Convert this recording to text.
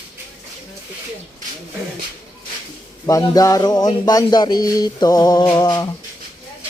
Banda roon, banda rito.